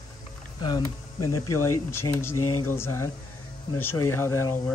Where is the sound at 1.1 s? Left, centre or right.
Left.